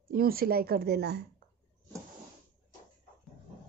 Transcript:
यूं सिलाई कर देना है।